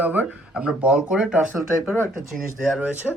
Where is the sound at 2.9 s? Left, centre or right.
Right.